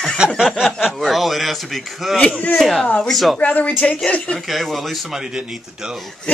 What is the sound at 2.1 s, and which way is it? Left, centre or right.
Speech, left.